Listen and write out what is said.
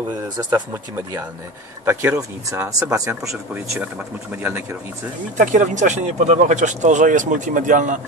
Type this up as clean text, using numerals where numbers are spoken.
Zestaw multimedialny, ta kierownica. Sebastian, proszę wypowiedzieć się na temat multimedialnej kierownicy. Mi ta kierownica się nie podoba, chociaż to, że jest multimedialna,